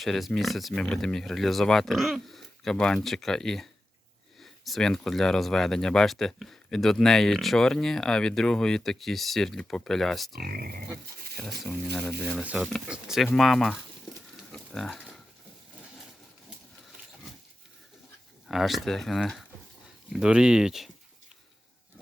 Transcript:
Через місяць ми будемо їх реалізувати, кабанчика і свинку для розведення. Бачите, від однієї чорні, а від другої такі сірі попелясті. Красуні народилися. От цих мама. Та. Аж як вони дуріють.